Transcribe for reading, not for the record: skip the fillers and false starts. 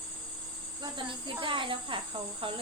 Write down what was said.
ก็ตอนนี้คือได้แล้วค่ะ เขา